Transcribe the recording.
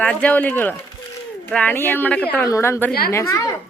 ರಾಜ್ಯ ಹುಲಿಗಳು. ರಾಣಿ ಏನ್ ಮಾಡಕತ್ತಾಳ ನೋಡೋಣ ಬರ್ರಿ ಮನ್ಯಾಗ.